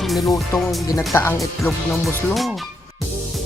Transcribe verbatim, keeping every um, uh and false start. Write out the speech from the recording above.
Nilutong ginataang itlog ng buslo.